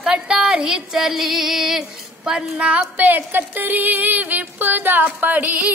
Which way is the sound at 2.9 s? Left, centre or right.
Right.